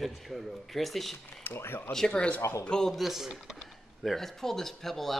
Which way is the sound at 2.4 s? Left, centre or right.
Left.